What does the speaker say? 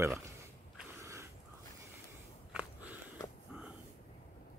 Weather.